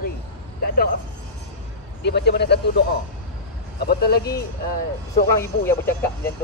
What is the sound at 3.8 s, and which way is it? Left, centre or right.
Speech, left.